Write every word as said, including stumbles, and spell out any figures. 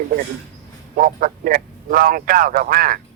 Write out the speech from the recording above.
เด่นหกกับเจ็ดรองเก้ากับห้า